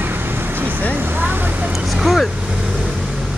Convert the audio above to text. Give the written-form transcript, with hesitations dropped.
Cheese, eh? It's cool.